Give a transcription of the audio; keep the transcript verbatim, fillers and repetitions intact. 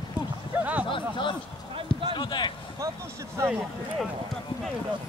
Brawo! Środek! Powtórz się samo.